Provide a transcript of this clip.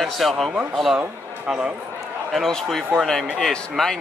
Stel homo. Hallo. Hallo. En ons goede voornemen is, mijn